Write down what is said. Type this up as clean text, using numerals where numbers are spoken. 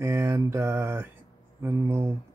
And then we'll